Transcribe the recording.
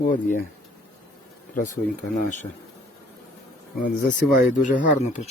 От є красунька наша. От, засіває дуже гарно.